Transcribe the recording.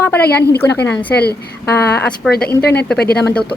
Nga pala yan, hindi ko na kinancel. As per the internet, pwede naman daw to.